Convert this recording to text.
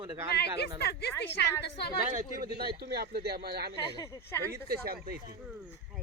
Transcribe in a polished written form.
म्हणलं का आम्ही कालवणाला? नाही, दिसताच दिसते शांत स्वभाव. नाही नाही, ती म्हणते नाही, तुम्ही आपलं द्या, आम्ही नाही जात. मग इतकं शांत आहे ती.